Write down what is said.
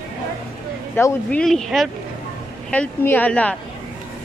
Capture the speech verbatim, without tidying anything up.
That would really help help me a lot.